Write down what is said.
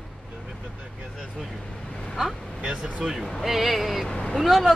¿Qué es el suyo? ¿Ah? ¿Qué es el suyo? Uno de los